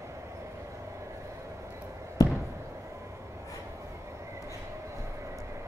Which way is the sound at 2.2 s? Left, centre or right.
Left.